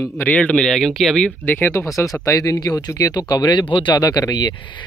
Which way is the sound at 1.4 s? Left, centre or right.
Left.